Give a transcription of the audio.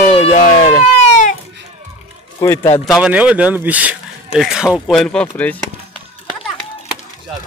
Já era. Coitado, não tava nem olhando, bicho. Ele tava correndo pra frente.